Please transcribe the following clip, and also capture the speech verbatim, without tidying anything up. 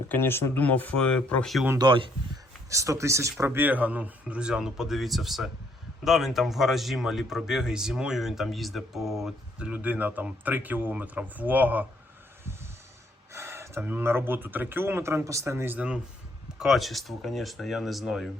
Звісно, думав е, про Hyundai. сто тисяч пробіга, ну, друзі, ну подивіться все. Да, він там в гаражі малі пробіги, і зимою він там їздить по людина там три кілометри, влага. Там на роботу три кілометри він постійно їздить. Ну, качество, звісно, я не знаю.